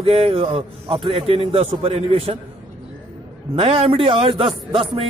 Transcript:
गए after attaining the superannuation. नया MD आज 10 मई।